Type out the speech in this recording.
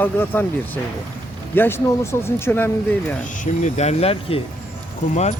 Algılatan bir şey bu. Yaş ne olursa olsun hiç önemli değil yani. Şimdi derler ki kumar.